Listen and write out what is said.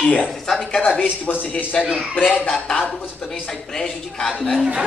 Você sabe que cada vez que você recebe um pré-datado, você também sai prejudicado, né?